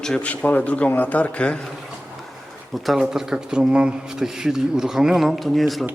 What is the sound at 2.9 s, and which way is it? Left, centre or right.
Speech, centre.